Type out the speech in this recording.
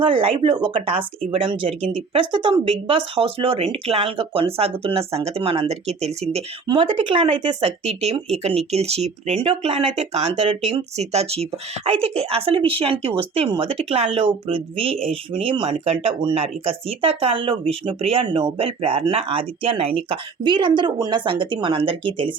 Live లో ఒక task ఇవ్వడం జరిగింది. ప్రస్తుతం బిగ్ బాస్ హౌస్లో రెండు క్లాన్లుగా కొనసాగుతున్న సంగతి మనందరికీ తెలిసిందే. మొదటి క్లాన్ అయితే శక్తి టీం, ఇక నిఖిల్ చీప్. రెండో క్లాన్ అయితే కాంతార టీం, సీతా చీప్. అయితే అసలు విషయానికి వస్తే మొదటి క్లాన్లో పృథ్వీ, యశ్విని, మణికంఠ ఉన్నారు. ఇక సీతా క్లాన్లో విష్ణుప్రియ, నోబెల్, ప్రేరణ, ఆదిత్య, నైనిక వీరందరూ ఉన్న సంగతి మనందరికీ తెలిసిందే.